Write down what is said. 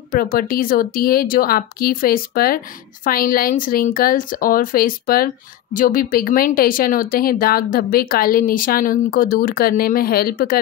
Properties होती है जो आपकी फेस पर fine lines, wrinkles और फेस पर जो भी पिगमेंटेशन होते हैं, दाग धब्बे, काले निशान, उनको दूर करने में हेल्प।